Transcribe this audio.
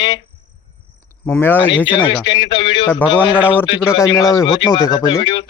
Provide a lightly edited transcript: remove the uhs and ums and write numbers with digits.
मग मेळावे घ्यायचे नाही का? काय भगवानगडावर तिकडं काय मेळावे होत नव्हते का पहिले?